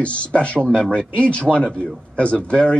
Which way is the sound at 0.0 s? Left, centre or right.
Left.